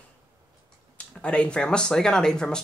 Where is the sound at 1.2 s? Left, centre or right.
Left.